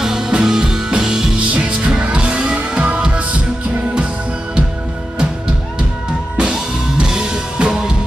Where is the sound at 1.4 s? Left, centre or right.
Right.